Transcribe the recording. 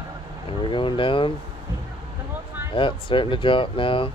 And we're going down. Yeah, it's starting to drop now.